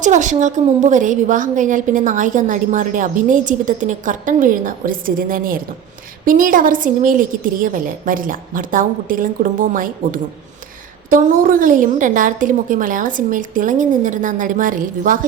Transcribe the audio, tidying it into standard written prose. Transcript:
കുറച്ച് വർഷങ്ങൾക്ക് മുമ്പ് വരെ വിവാഹം കഴിഞ്ഞാൽ പിന്നെ നായിക നടിമാരുടെ അഭിനയ ജീവിതത്തിന് കർട്ടൻ വീഴുന്ന ഒരു സ്ഥിതി തന്നെയായിരുന്നു. പിന്നീട് അവർ സിനിമയിലേക്ക് തിരികെ വരില്ല. ഭർത്താവും കുട്ടികളും കുടുംബവുമായി ഒതുങ്ങും. 90കളിലും 2000-ലുമൊക്കെ മലയാള സിനിമയിൽ തിളങ്ങി നിന്നിരുന്ന നടിമാരിൽ വിവാഹ